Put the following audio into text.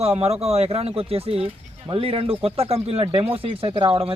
మరొక ఎకరానికి వచ్చేసి మళ్ళీ రెండు కొత్త కంపెనీల డెమో సీడ్స్ అయితే రావడం.